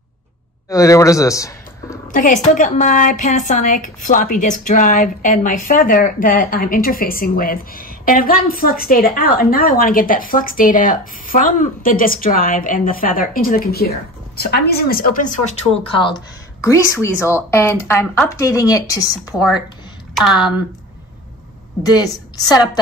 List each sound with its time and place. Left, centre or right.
0.7 s speech: centre
2.1 s a woman's voice: left
20.2 s speech: centre